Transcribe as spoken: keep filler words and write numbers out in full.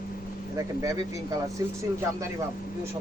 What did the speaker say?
দেখেন, baby pink colour, silk silk Jamdani ভাব।